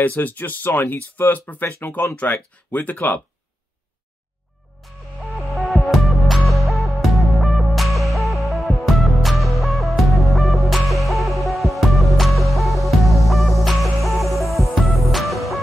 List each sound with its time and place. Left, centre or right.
0.0 s speech: left
5.5 s music: centre